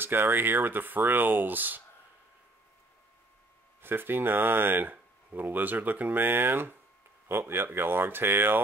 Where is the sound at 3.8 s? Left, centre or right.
Right.